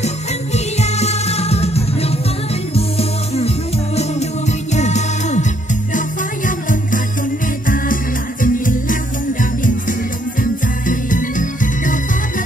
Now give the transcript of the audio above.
ท่านพี่ยา ดอกฟ้าเป็นห่วง ดวงวิญญาณ ดอกฟ้ายามลมขาดคนเมตตาทลาจึงเห็นแล้วคงดาวดิ่งสู่ลมสิ้นใจ ดอกฟ้า